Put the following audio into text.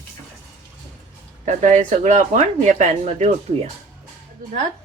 तर आता हे सगळं आपण या पॅनमध्ये ओतूया. दुधात.